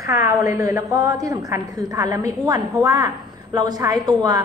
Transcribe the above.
คาวอะไรเลย แล้วก็ที่สำคัญคือทานแล้วไม่อ้วน เพราะว่าเราใช้ตัว